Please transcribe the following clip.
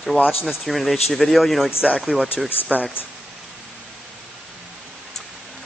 If you're watching this 3-minute HD video, you know exactly what to expect.